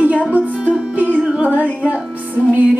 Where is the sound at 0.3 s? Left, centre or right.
Right.